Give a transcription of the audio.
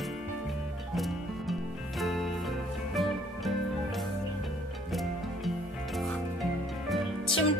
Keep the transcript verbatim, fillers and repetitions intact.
ชิม